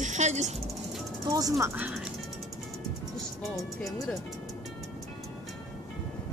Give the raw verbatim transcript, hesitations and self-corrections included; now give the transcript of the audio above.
I just falls in my eye. Just fall. Okay, I'm gonna.